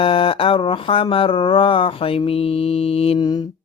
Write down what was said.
আরহামার রাহিমিন।